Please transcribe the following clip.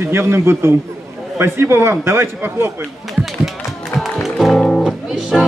Повседневном быту. Спасибо вам, давайте похлопаем.